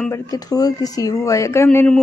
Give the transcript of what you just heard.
Number के through receive हुआ है। अगर हमने रिमूव।